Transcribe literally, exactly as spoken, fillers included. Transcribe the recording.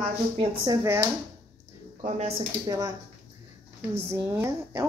Flávio Pinto Severo. Começa aqui pela cozinha. É um